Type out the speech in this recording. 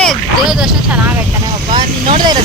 ದೇವ್ರ ದರ್ಶನ ಚೆನ್ನಾಗೈತಾನೆ ಒಬ್ಬ ನೀನು ನೋಡ್ದೆ ಇರೋ.